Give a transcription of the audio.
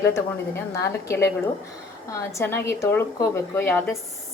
ಎಲೆ ತೊಗೊಂಡಿದ್ದೀನಿ, ಒಂದು 4 ಎಲೆಗಳು. ಚೆನ್ನಾಗಿ ತೊಳ್ಕೋಬೇಕು. ಯಾವುದೇ.